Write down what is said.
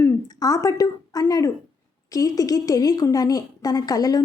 ఆపట్టు అన్నాడు. కీర్తికి తెలియకుండానే తన కళ్ళలో.